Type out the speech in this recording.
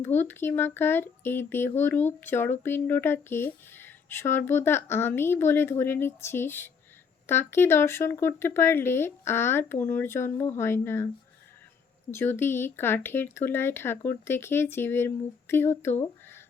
ভূত কিমাকার এই দেহরূপ জড়পিণ্ডটাকে সর্বদা আমি বলে ধরে নিচ্ছিস, তাকে দর্শন করতে পারলে আর পুনর্জন্ম হয় না। যদি কাঠের তলায় ঠাকুর দেখে জীবের মুক্তি হতো,